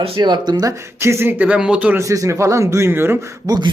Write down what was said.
Karşıya baktığımda kesinlikle ben motorun sesini falan duymuyorum. Bu